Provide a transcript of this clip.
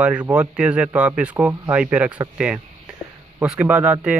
बारिश बहुत तेज़ है तो आप इसको हाई पे रख सकते हैं। उसके बाद आते हैं।